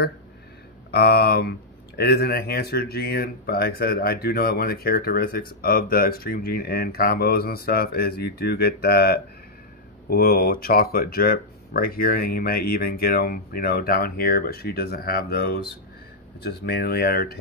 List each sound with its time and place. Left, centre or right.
0.9 s speech: left